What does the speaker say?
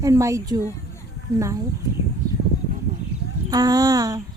And Maiju. Nai. Ah.